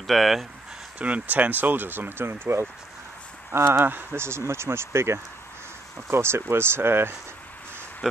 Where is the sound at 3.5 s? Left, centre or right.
Right.